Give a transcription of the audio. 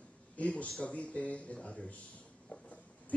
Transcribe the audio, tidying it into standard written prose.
Imus Cavite, and others.